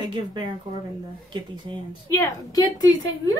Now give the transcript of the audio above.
Give Baron Corbin the get these hands. Yeah, get these hands. You